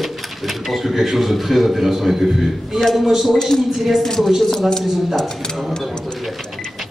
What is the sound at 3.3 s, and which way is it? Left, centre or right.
Speech, centre.